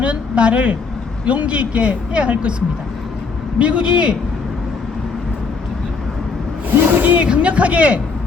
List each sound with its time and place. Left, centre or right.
0.0 s speech: right
3.6 s speech: right
6.7 s a sound: right
7.3 s speech: right